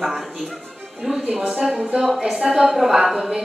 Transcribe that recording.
Bardi. L'ultimo statuto è stato approvato il